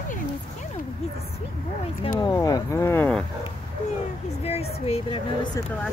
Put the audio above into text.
In his kennel. He's a sweet boy. He's got a little Yeah, he's very sweet, but I've noticed that the last